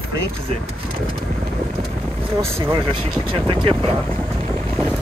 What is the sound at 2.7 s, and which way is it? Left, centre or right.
Speech, centre.